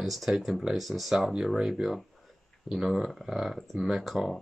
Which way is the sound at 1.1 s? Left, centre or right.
Centre.